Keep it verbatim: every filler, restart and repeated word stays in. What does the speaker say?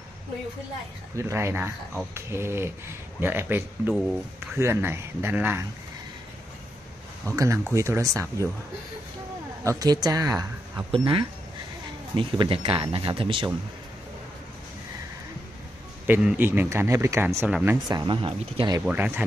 หนูอยู่พืชไร่ค่ะ พืชไรนะ โอเค เดี๋ยวแอบไปดูเพื่อนหน่อยด้านล่างอ๋อกำลังคุยโทรศัพท์อยู่ โอเคจ้า ขอบคุณนะ นี่คือบรรยากาศนะครับท่านผู้ชม เป็นอีกหนึ่งการให้บริการสำหรับนักศึกษามหาวิทยาลัยอุบลราชธานี